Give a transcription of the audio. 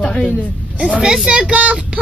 Is this a golf?